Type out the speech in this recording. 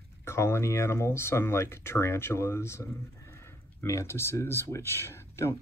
Colony animals, unlike tarantulas and mantises, which don't